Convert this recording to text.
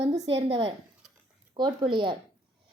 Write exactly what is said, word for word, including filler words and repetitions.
வந்து சேர்ந்தவர் கோட்புலியார்.